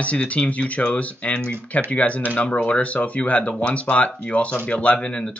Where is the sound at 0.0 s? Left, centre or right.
Left.